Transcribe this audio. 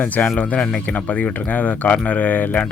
சேனலில் வந்து நான் இன்றைக்கி நான் பதிவிட்டிருக்கேன். அது கார்னர் லேண்ட்.